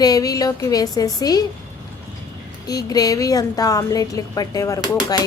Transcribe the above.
గ్రేవీలోకి వేసేసి ఈ గ్రేవీ అంతా ఆమ్లెట్లకి పట్టే వరకు ఒక